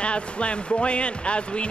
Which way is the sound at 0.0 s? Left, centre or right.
Left.